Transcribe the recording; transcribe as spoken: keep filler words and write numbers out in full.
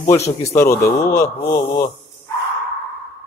Больше кислорода. Во, во, во.